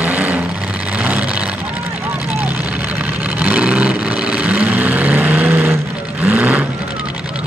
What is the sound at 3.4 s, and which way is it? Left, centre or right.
Vehicle, centre.